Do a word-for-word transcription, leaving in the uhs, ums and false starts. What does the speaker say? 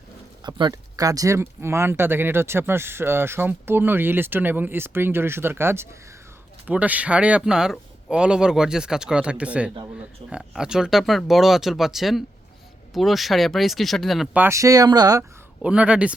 আপনার কাজের মানটা দেখেন, এটা হচ্ছে আপনার সম্পূর্ণ রিয়েল স্টোন এবং স্প্রিং জরি সুতার কাজ। পুরোটা শাড়ি আপনার all over gorgeous কাজ করা থাকতেছে। হ্যাঁ, আঁচলটা আপনার বড় আঁচল পাচ্ছেন। পুরো শাড়ি আপনার স্ক্রিনশট নিতে পারেন। পাশেই আমরা অন্যটা।